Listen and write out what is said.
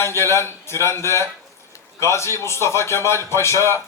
Gelen trende Gazi Mustafa Kemal Paşa.